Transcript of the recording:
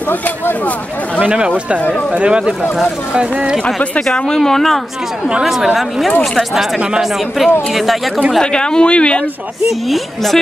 A mí no me gusta, ¿eh? Parece que vas disfrazada. Ay, pues te queda muy mona. Es que son monas, ¿verdad? A mí me gustan estas chaquetas siempre. Y de talla como la... Te queda muy bien. ¿Sí? Sí.